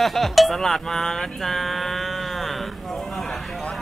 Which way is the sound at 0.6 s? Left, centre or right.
Centre.